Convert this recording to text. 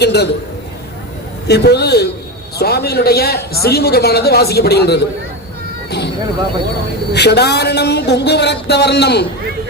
இப்போது சுவாமியினுடைய ஸ்ரீமுகமானது வாசிக்கப்படுகின்றது. ஷடாரணம் குங்குமரக்தவர்ணம்.